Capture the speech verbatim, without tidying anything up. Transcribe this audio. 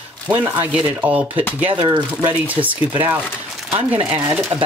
When I get it all put together, ready to scoop it out, I'm gonna add about